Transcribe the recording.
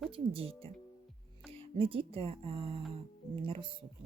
Потім дійте. Не дійте нерозсудливо.